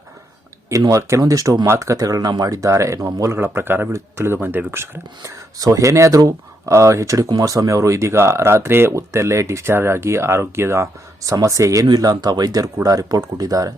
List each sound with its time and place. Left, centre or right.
0.9 s speech: right
3.3 s speech: right
5.5 s speech: right
7.3 s speech: right
11.4 s speech: right